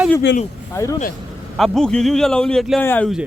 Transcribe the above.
ગયું પેલું? આવ્યું ને? આ ભૂખ કીધું છે લવલી, એટલે અહીં આવ્યું છે.